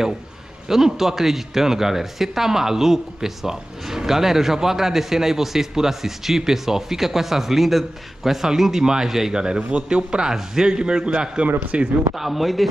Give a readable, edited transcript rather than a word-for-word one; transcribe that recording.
Eu não tô acreditando, galera. Você tá maluco, pessoal? Galera, eu já vou agradecendo aí vocês por assistir, pessoal. Fica com essa linda imagem aí, galera. Eu vou ter o prazer de mergulhar a câmera pra vocês verem o tamanho desse.